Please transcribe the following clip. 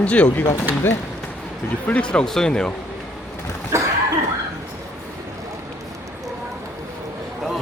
왠지 여기 같은데 여기 플릭스라고 써있네요.